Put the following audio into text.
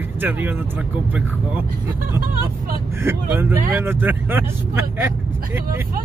Ti arrivano tra coppa e collo. Quando meno te lo aspetti.